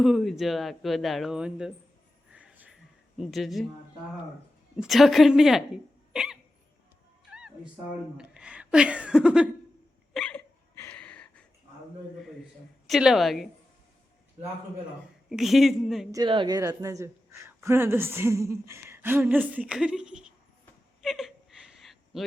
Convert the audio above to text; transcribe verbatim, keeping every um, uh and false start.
જો આખો દાડો વાંધો જોજે. ચકંડી આવી. પૈસા. કેટલા વાગે? લાખ રૂપિયા લાવ. ગીત નહીં, કેટલા વાગે રાતના? જો પોણા દસ. હવે નસી કરી.